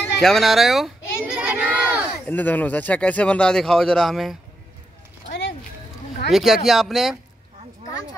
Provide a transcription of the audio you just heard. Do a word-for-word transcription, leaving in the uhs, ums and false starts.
क्या बना रहे हो? इंद्रधनुष। अच्छा, कैसे बन रहा है दिखाओ जरा हमें। ये क्या किया आपने?